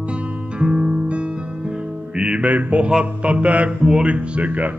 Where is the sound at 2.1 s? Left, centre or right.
Right.